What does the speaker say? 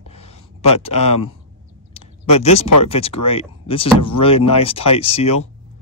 But this part fits great. This is a really nice tight seal.